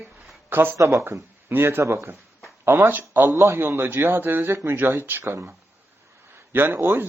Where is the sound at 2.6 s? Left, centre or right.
Right.